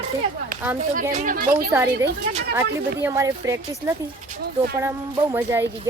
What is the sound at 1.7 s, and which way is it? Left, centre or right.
A woman's voice, centre.